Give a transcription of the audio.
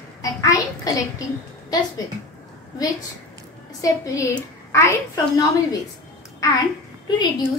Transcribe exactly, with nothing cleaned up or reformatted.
An iron collecting dustbin which separate iron from normal waste and to reduce.